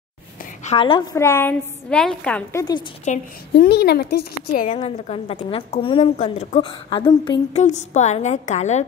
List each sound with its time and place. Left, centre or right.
0.7 s a woman's voice: left; by 2.6 s centre
3.1 s a woman's voice: left
3.5 s a woman's voice: left